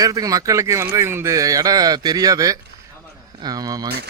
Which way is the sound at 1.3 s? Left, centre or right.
Right.